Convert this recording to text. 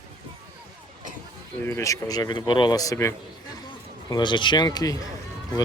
Юлічка вже відборола собі лежаченький.